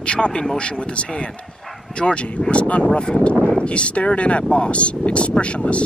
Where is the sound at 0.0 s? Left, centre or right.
Left.